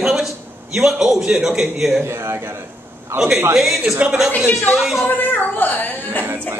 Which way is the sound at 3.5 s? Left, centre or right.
Centre.